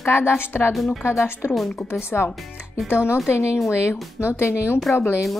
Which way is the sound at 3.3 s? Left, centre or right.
Left.